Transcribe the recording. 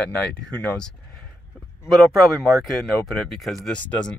At night, who knows. But I'll probably mark it and open it because this doesn't